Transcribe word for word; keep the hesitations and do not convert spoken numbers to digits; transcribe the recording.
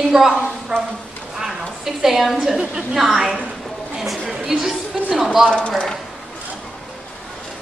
In Groton from, I don't know, six A M to nine, and he just puts in a lot of work.